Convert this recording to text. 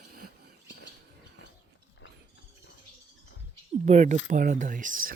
Bird of Paradise.